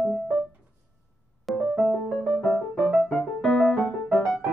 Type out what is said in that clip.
(no speech)